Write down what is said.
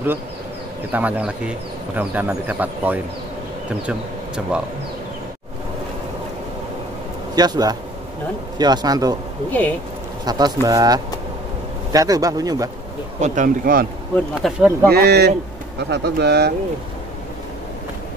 Bro, kita mancing lagi, mudah-mudahan nanti dapat poin. Jem-jem jempol. Sios, Mbah. Non? Sios ngantuk. Nggih. Satos, Mbah. Hati-hati, Mbah, lunyu, Mbah. Pun dalem mriki mawon. Pun matur suwun, Mbah. Nggih. Satos, Mbah. Nggih.